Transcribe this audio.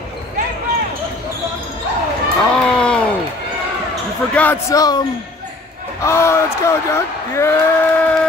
Oh, you forgot something. Oh, let's go, John. Yeah.